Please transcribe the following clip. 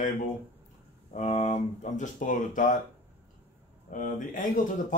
Table. I'm just below the dot. The angle to the